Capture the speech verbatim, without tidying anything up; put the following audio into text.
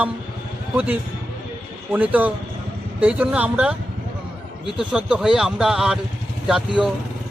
প্রদীপ উনি তো এই জন্য আমরা বীতশ্রদ্ধ হয়ে আমরা আর জাতীয়।